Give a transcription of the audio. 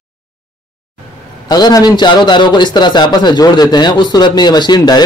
अगर हम इन चारों तारों को इस तरह से आपस में जोड़ देते हैं उस सूरत में ये मशीन डायरेक्ट।